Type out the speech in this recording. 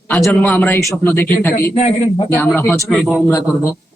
আজন্ম আমরা এই স্বপ্ন দেখে থাকি যে আমরা হজ করব, উমরা করব।